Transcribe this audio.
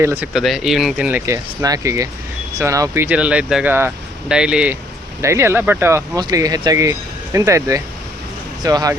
ಎಲ್ಲ ಸಿಗ್ತದೆ ಈವ್ನಿಂಗ್ ತಿನ್ನಲಿಕ್ಕೆ, ಸ್ನ್ಯಾಕಿಗೆ. ಸೊ ನಾವು ಪಿಜಿಲೆಲ್ಲ ಇದ್ದಾಗ ಡೈಲಿ, ಡೈಲಿ ಅಲ್ಲ, ಬಟ್ ಮೋಸ್ಟ್ಲಿ ಹೆಚ್ಚಾಗಿ ತಿಂತಾ ಇದ್ವಿ. ಸೊ ಹಾಗೆ.